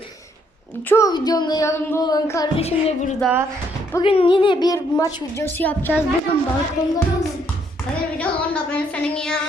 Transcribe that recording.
Çoğu videomda yanımda olan kardeşim de burada. Bugün yine bir maç videosu yapacağız. Bugün balkondayız. Hayır, videolarında ben senin ya.